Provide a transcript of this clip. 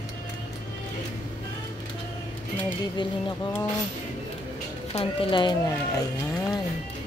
May bibilhin ako panty liner. Ayan.